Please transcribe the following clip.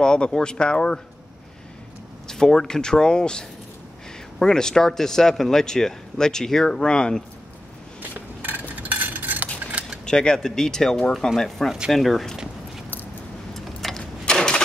All the horsepower. It's Ford controls. We're going to start this up and let you hear it run. Check out the detail work on that front fender.